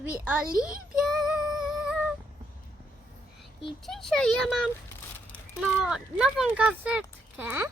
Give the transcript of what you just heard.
Oliwier. I dzisiaj ja mam nową gazetkę.